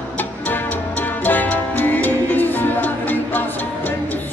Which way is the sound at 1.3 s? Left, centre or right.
Left.